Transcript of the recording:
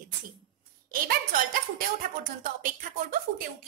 এবার জলটা ফুটে ওঠা পর্যন্ত অপেক্ষা করব। ফুটে উঠলে।